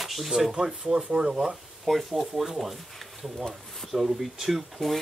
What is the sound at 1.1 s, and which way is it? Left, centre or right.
Speech, right.